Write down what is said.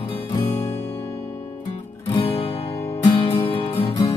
(no speech)